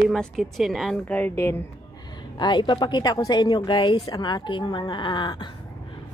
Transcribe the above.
Mas Kitchen and Garden. Ipapakita ko sa inyo guys ang aking mga